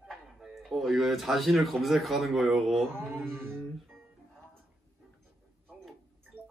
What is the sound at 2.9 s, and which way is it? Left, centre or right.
Music, right.